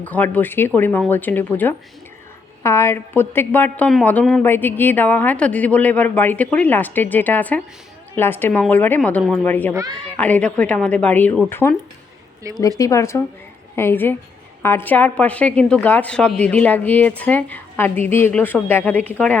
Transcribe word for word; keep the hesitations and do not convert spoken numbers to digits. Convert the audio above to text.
ঘট বসিয়ে করি মঙ্গলচণ্ডী পুজো। আর প্রত্যেকবার তো মদনমোহন বাড়িতে গিয়ে দেওয়া হয়, তো দিদি বললো এবার বাড়িতে করি, লাস্টের যেটা আছে লাস্টের মঙ্গলবারে মদনমোহন বাড়ি যাব। আর এই দেখো এটা আমাদের বাড়ির উঠোন, দেখতেই পারছো এই যে। আর চারপাশে কিন্তু গাছ সব দিদি লাগিয়েছে, আর দিদি এগুলো সব দেখা দেখি করে।